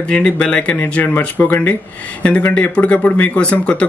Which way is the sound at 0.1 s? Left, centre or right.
Centre.